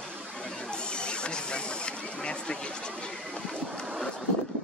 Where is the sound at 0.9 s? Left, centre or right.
Left.